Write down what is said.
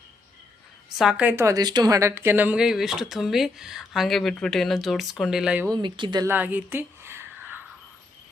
ಸಾಕಾಯ್ತು ಅದಿಷ್ಟು ಮಾಡೋಕ್ಕೆ ನಮಗೆ. ಇವಿಷ್ಟು ತುಂಬಿ ಹಾಗೆ ಬಿಟ್ಬಿಟ್ಟು ಏನೋ ಜೋಡಿಸ್ಕೊಂಡಿಲ್ಲ ಇವು. ಮಿಕ್ಕಿದ್ದೆಲ್ಲ ಆಗೈತಿ.